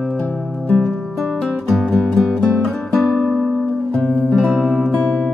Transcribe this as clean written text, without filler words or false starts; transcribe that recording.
(no speech)